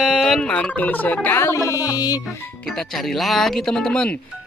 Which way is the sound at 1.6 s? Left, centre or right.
Left.